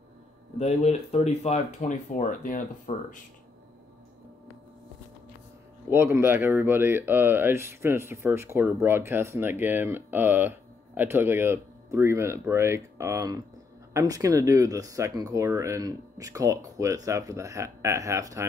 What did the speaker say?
They lead it 35-24 at the end of the first. Welcome back, everybody. I just finished the first quarter broadcasting that game. I took like a 3-minute break. I'm just going to do the second quarter and just call it quits after at halftime.